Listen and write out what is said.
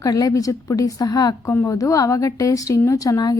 ಕಡಲೆ ಬೀಜದ ಪುಡಿ ಸಹ ಹಾಕ್ಕೊಬೋದು, ಆವಾಗ ಟೇಸ್ಟ್ ಇನ್ನೂ ಚೆನ್ನಾಗಿ.